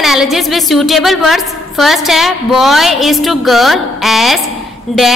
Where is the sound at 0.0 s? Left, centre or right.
Centre.